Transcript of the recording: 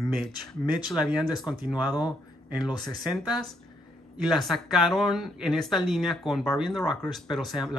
Midge. Midge la habían descontinuado en los 60s y la sacaron en esta línea con Barbie and the Rockers, pero la